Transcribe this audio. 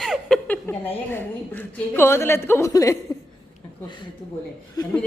ఇంకా నయం కదా ఇప్పుడు. కోతులు ఎత్తుకోపోలే. ఎత్తుకోలే. దాని మీద.